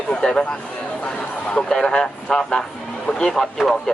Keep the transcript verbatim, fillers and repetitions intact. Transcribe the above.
ถูกใจไหม ถูกใจนะฮะ ชอบนะ เมื่อกี้ถอดคิวออกเจ็ด